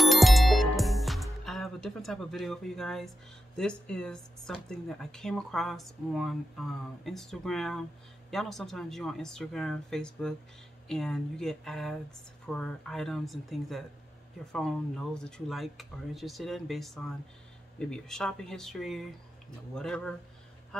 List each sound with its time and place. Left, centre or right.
0.0 s music: centre
3.5 s speech: centre